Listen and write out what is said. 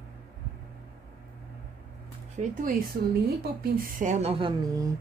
Feito isso, limpa o pincel novamente.